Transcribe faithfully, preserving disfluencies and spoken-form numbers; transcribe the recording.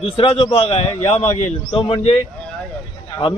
दुसरा जो भाग आहे यामागील तो म्हणजे. आम्ही.